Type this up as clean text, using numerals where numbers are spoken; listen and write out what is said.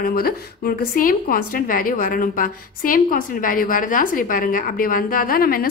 பண்ணும்போது உங்களுக்கு same constant value வரணும்ப்பா. Same constant value வருதா சொல்லி பாருங்க. அப்படி வந்தாதான் நம்ம என்ன